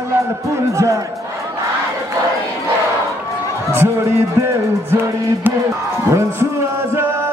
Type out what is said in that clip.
लाल पूर्जा जोडी देऊ जोडी देऊ भन्छु आज।